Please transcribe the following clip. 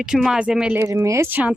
Bütün malzemelerimiz çanta.